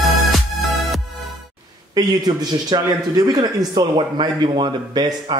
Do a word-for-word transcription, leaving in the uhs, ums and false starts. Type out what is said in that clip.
Hey YouTube, this is Charlie, and today we're gonna install what might be one of the best